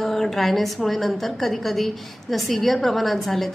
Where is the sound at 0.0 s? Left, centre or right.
Centre.